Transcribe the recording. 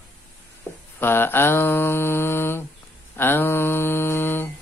Fa'an an.